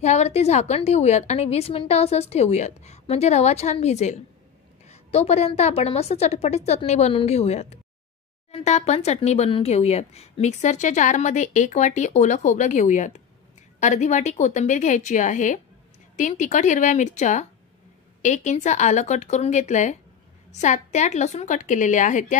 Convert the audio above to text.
ह्यावरती झाकण ठेवूयात आणि 20 मिनिटं असंच ठेवूयात, म्हणजे रवा छान भिजेल. तोपर्यंत आपण मस्त चटपटीत चटणी बनवून घेऊयात. तोपर्यंत आपण चटणी बनवून घेऊयात. मिक्सरच्या जारमध्ये 1 वाटी ओलं खोबरं घेऊयात, अर्धी वाटी कोथिंबीर घ्यायची आहे, 3 तिखट हिरव्या मिरच्या, 1 इंच आलं कट करून घेतलंय, 7 ते 8 लसूण कट केलेले आहेत.